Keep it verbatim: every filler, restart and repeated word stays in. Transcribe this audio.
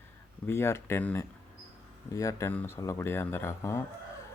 VR டென்னு VR டென்னு சொல்லக்கூடிய அந்த ரகம்.